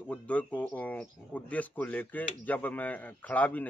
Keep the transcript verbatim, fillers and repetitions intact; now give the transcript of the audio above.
उद्योग को उद्देश्य को लेके जब मैं खड़ा भी नहीं।